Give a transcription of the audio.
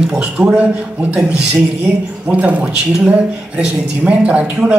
Impostură, multă mizerie, multă mocirlă, resentiment, ranchiună.